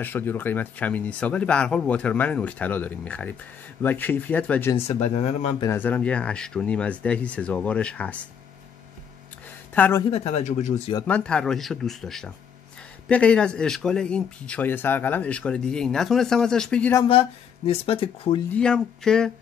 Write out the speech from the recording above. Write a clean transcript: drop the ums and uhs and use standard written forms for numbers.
80 یورو قیمت کمی نیست، ولی به هر حال واترمن نوک طلا داریم می‌خریم و کیفیت و جنس بدنه رو من به نظرم یه 8.5 از 10 سزاوارش هست. طراحی و توجه به جزئیات، من طراحیشو دوست داشتم. به غیر از اشکال این پیچای سرقلم اشکال دیگه ای نتونستم ازش بگیرم و نسبت کلی هم که.